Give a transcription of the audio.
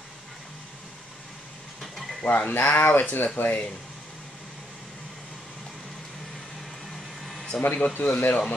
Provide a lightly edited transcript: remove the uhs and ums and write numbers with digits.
Wow, now it's in the plane. Somebody go through the middle. I'm